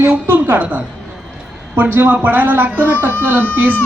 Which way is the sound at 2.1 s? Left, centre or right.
Right.